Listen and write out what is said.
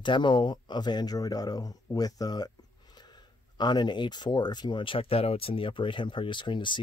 Demo of Android Auto with on an 8.4. If you want to check that out, it's in the upper right hand part of your screen to see.